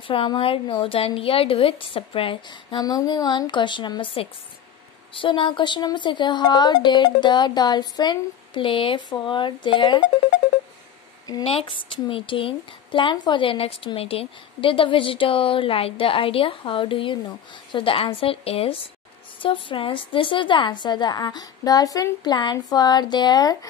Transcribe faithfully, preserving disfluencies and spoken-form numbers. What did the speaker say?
From her nose and yelled with surprise. Now moving on, question number six. So now question number six, how did the dolphin play for their next meeting? Plan for their next meeting. Did the visitor like the idea? How do you know? So the answer is, so friends, this is the answer. The uh, dolphin planned for their